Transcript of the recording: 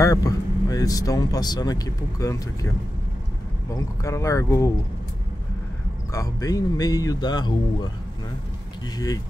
Carpa, mas eles estão passando aqui pro canto aqui, ó. Bom que o cara largou o carro bem no meio da rua, né? Que jeito.